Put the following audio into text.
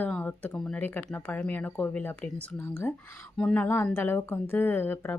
முன்னாடி கட்டின பழமையான கோவில் அப்படின்னு சொன்னாங்க. முன்னெல்லாம் அந்த அளவுக்கு வந்து.